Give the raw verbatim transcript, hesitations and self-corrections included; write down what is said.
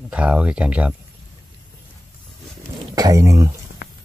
ขาวคือกันครับ ไข่หนึ่ง